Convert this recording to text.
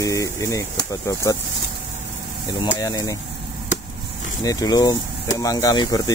Ini babat-babat. Ini lumayan ini. Ini dulu memang kami bertiga.